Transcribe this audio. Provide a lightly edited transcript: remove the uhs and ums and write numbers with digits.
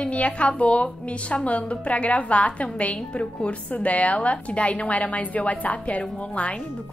Noemi acabou me chamando pra gravar também pro curso dela, que daí não era mais via WhatsApp, era um online do